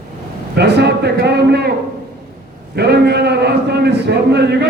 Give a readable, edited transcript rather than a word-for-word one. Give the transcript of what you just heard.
దశాబ్ద కాలంలో తెలంగాణ రాష్ట్రాన్ని స్వర్ణ యుగం.